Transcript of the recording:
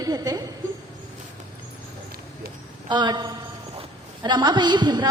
घेते. रमाबाई भीमराव.